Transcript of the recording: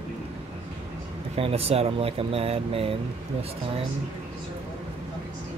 I kind of set them like a madman this time.